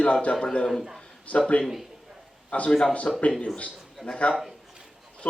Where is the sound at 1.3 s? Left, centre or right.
Left.